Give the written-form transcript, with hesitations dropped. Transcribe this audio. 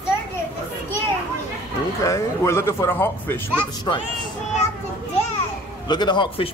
Okay, we're looking for the hawkfish with the stripes. Look at the hawkfish.